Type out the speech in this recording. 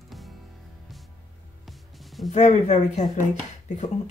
Very, very carefully, because, oh,